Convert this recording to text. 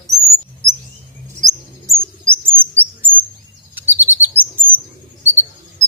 (no speech)